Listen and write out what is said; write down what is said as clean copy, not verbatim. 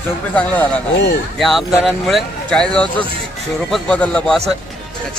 चौक बी चांगला झाला ना? हो. या आमदारांमुळे चाळीसगावचं स्वरूपच बदललं बा असं.